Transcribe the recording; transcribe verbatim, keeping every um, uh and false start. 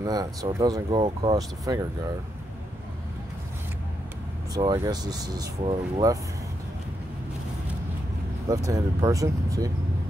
That, so it doesn't go across the finger guard. So I guess this is for left left-handed person. See?